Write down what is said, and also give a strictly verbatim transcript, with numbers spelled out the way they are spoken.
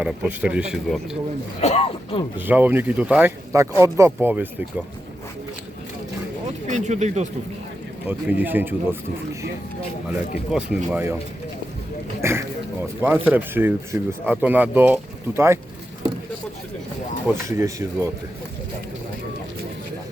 Po czterdzieści złotych. Żałowniki tutaj? Tak od do powiedz tylko. Od pięciu dych do stówki. Od pięćdziesięciu do stówki. Ale jakie kosmy mają. O, z pancerem przy, przywiózł. A to na do tutaj? Po trzydzieści złotych.